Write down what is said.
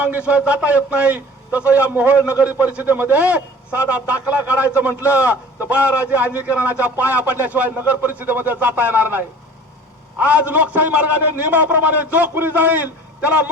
परवानगीशिवाय जाता येत नाही. तसं या मोहोळ नगरी परिषदेमध्ये साधा दाखला काढायचं म्हटलं तर बाळराजे अंजिक्यराणाच्या पाया पडल्याशिवाय नगर परिषदेमध्ये जाता येणार नाही. आज लोकशाही मार्गाने नियमाप्रमाणे जो कुणी जाईल त्याला.